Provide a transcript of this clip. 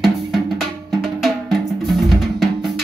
(no speech)